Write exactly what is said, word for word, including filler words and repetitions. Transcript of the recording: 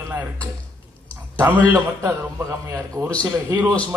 எல்லாம் இருக்குது. தமிழில் மட்டும் அது ரொம்ப கம்மியாக இருக்குது. ஒரு சில ஹீரோஸ்.